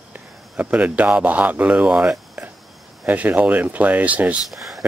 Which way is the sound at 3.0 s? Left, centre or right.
Right.